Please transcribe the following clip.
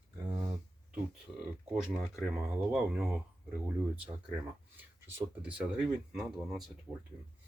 Тут кожна окрема голова у нього регулюється окремо. 650 гривень на 12 вольт він.